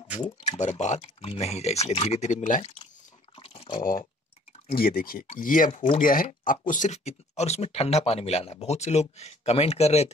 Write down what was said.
वो बर्बाद नहीं जाए, इसलिए धीरे धीरे मिलाएं। और ये देखिए ये अब हो गया है। आपको सिर्फ इतना, और इसमें ठंडा पानी मिलाना है। बहुत से लोग कमेंट कर रहे थे।